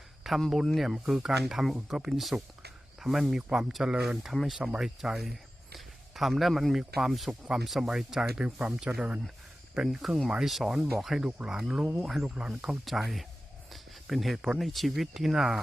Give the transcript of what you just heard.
ทำบุญเนี่ยมันคือการทำอื่นก็เป็นสุขทำให้มีความเจริญทำให้สบายใจ ทำแล้วมันมีความสุขความสบายใจเป็นความเจริญ เป็นเครื่องหมายสอนบอกให้ลูกหลานรู้ให้ลูกหลานเข้าใจ เป็นเหตุผลในชีวิตที่น่า